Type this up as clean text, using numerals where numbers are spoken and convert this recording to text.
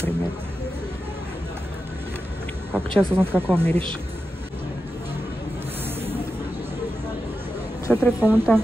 Primjer. Kako ću ja saznat kako on miriše? 4 funta.